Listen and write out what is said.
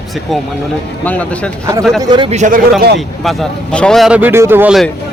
সবচেয়ে কম, আর নইলে বাংলাদেশের সব জায়গাতে করে 20,000 করে কম। মোটামুটি বাজার। সবাই আরো ভিডিওতে বলে।